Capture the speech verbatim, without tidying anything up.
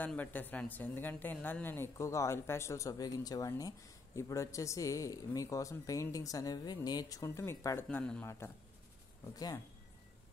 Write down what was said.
దాన్ని బట్టే ఫ్రెండ్స్, ఎందుకంటే ఇన్నాళ్ళు నేను ఎక్కువగా ఆయిల్ ప్యాస్టల్స్ ఉపయోగించేవాడిని. ఇప్పుడు వచ్చేసి మీకోసం పెయింటింగ్స్ అనేవి నేర్చుకుంటూ మీకు పెడుతున్నాను అనమాట. ఓకే.